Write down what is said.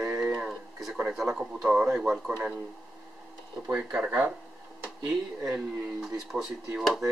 que se conecta a la computadora, igual con él lo pueden cargar. Y el dispositivo